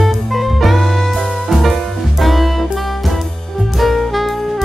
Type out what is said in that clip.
(no speech)